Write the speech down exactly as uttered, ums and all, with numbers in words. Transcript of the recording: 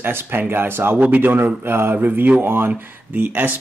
S Pen, guys. So I will be doing a uh, review on the S.